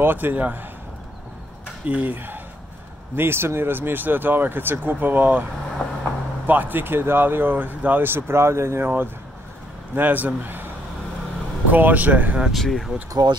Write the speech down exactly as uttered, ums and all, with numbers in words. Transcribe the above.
Životinja i nisam ni razmišljao o tome kad sam kupovao patike, da li, da li su pravljene od, ne znam, kože, znači od kože.